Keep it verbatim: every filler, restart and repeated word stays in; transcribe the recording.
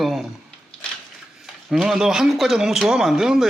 어, 너 한국 과자 너무 좋아하면 안 되는데.